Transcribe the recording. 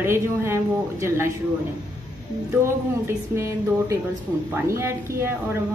जो हैं वो जलना शुरू हो जाए। 2 घूंट इसमें 2 टेबलस्पून पानी ऐड किया है और अब।